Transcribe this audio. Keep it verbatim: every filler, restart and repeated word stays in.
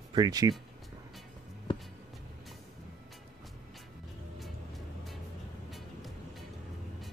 Pretty cheap.